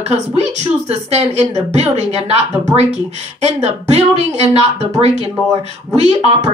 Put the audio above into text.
Because we choose to stand in the building and not the breaking. In the building and not the breaking, Lord. We are